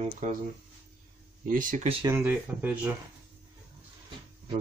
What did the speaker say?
Указан. Есика Сендай, опять же.